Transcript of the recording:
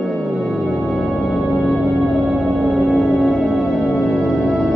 (no speech)